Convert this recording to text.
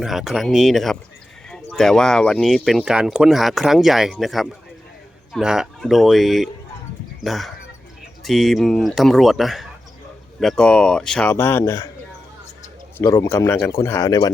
หาครั้งนี้นะครับ แต่ว่าวันนี้เป็นการค้นหาครั้งใหญ่นะครับ นะโดย นะ ทีมตำรวจนะ แล้วก็ชาวบ้านนะ ระดมกำลังกันค้นหาในวัน